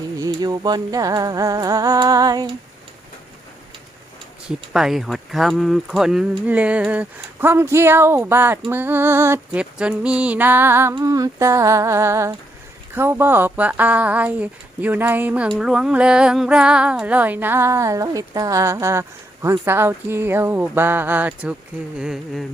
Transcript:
อยู่บ่อนใด คิดไปฮอดคำคนลือ คมเขี้ยวบาดมือ เจ็บจนมีน้ำตา เขาบอกว่าอ้ายอยู่ในเมืองหลวงเลิงรา ลอยหน้าลอยตา ของสาวเที่ยวบาร์ทุกคืน